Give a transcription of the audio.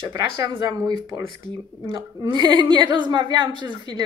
Przepraszam za mój polski. No, nie rozmawiałam przez chwilę.